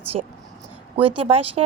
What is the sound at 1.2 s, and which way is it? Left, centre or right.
Speech, right.